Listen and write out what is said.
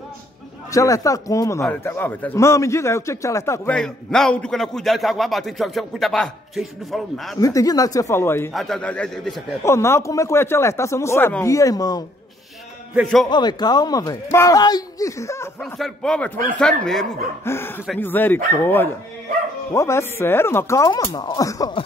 Te alertar como, não? Não, me diga aí, eu tinha que te alertar como? Velho, não, do canal, cuidado, que a água vai bater, cuidado, vocês não falaram nada. Não entendi nada que você falou aí. Ah, tá, deixa quieto. Ô, não, como é que eu ia te alertar se eu não sabia, irmão? Fechou? Ô, velho, calma, velho. Ai! Tô falando sério, pô, velho, tô falando sério mesmo, velho. Misericórdia. Pô, velho, é sério, não? Calma, não.